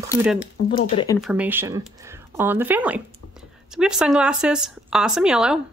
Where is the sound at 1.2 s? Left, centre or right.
Centre.